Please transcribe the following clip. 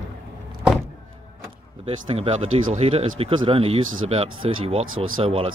The best thing about the diesel heater is because it only uses about 30 watts or so while it's